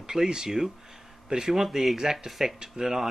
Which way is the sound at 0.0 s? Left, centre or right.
Centre.